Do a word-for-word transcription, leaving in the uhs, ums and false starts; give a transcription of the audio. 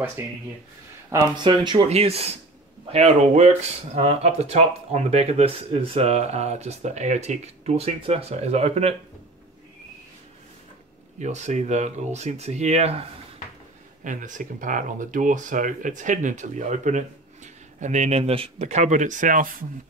By standing here. Um, so in short, here's how it all works. Uh, up the top on the back of this is uh, uh, just the Aeotec door sensor. So as I open it, you'll see the little sensor here and the second part on the door. So it's hidden until you open it. And then in the, the cupboard itself,